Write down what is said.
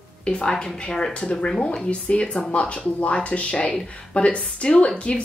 If I compare it to the Rimmel, you see it's a much lighter shade, but it still gives